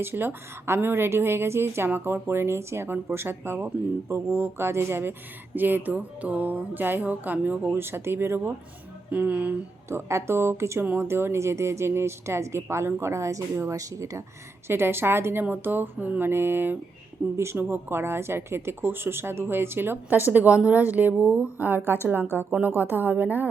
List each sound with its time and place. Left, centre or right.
0.0 s speech: right
9.1 s speech: right
9.9 s speech: right
14.7 s speech: right
22.4 s speech: centre
22.7 s speech: right